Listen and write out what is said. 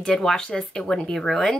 Did wash this, it wouldn't be ruined.